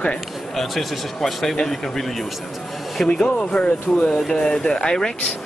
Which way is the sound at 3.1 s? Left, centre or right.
Left.